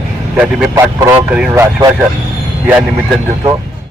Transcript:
त्यासाठी मी पाठपुरावा करीन, आश्वासन या निमित्ताने देतो.